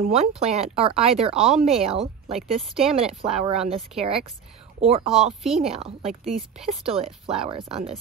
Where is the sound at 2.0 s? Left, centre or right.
Centre.